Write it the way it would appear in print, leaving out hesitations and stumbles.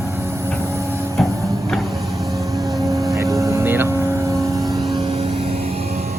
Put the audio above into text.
ให้ดูมุมนี้เนาะ